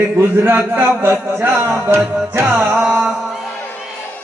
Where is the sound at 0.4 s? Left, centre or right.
Right.